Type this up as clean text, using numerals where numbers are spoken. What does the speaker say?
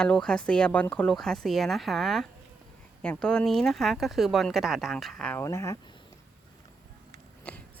โลคาเซียบอนโคโลคาเซียนะคะ อย่างตัวนี้นะคะก็คือบอนกระดาษด่างขาวนะคะ